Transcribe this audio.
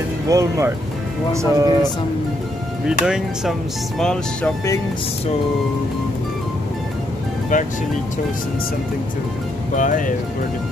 Walmart. Walmart, So some we're doing some small shopping, so we've actually chosen something to buy. I've already.